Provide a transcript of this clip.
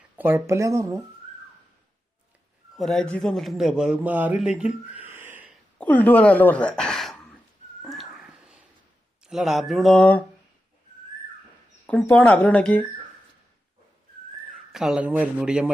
കുഴപ്പമില്ലാന്ന് പറഞ്ഞു. ഒരാഴ്ച തന്നിട്ടുണ്ട്. അപ്പോൾ അത് മാറിയില്ലെങ്കിൽ കൊണ്ടുവരാനല്ല പറഞ്ഞത്. അല്ലടാ ബ്രൂണോ, പോണാ ബ്രൂണോക്ക് കള്ളന് മരുന്ന് കുടിക്കാൻ.